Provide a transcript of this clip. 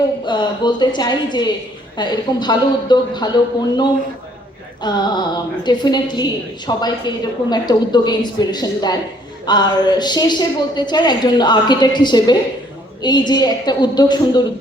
বলতে চাই যে এরকম ভালো উদ্যোগ, ভালো পণ্য ডেফিনেটলি সবাইকে এরকম একটা উদ্যোগে ইন্সপিরেশন দেয়। আর শেষে বলতে চাই, একজন আর্কিটেক্ট হিসেবে এই যে একটা উদ্যোগ, সুন্দর।